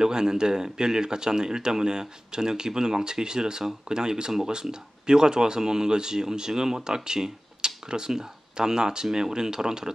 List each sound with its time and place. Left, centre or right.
0.0 s speech: right